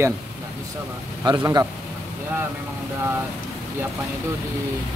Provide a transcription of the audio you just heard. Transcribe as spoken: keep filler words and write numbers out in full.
Nggak bisa, Pak. Harus lengkap. Ya memang udah siapanya itu di.